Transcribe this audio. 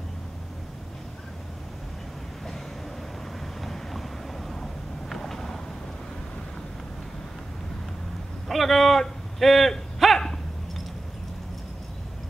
Color guard, turn, hut!